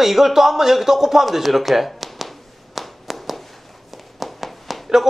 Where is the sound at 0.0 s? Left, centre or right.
Centre.